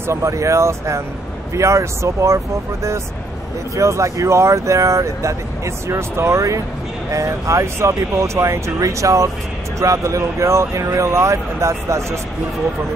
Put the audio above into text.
Somebody else, and VR is so powerful for this. It feels like you are there, that it's your story. And I saw people trying to reach out to grab the little girl in real life, and that's just beautiful for me.